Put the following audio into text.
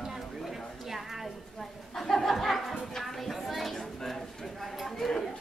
Yeah, how you play.